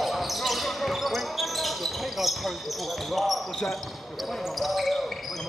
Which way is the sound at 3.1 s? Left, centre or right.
Centre.